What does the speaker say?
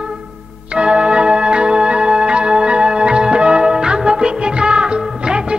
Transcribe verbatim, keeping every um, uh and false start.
आंबो पिकता. रस.